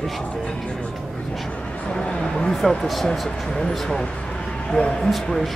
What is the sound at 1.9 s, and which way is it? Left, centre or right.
Speech, centre.